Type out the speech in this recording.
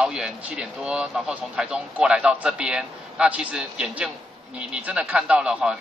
远7点多，然后从台中过来到这边，那其实眼见你真的看到了哈。